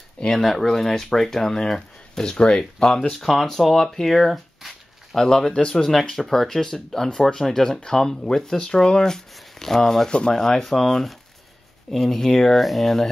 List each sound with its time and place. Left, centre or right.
0.3 s speech: centre
5.1 s speech: centre
5.5 s speech: left
5.8 s speech: centre
7.1 s speech: centre
10.0 s speech: left
10.3 s speech: centre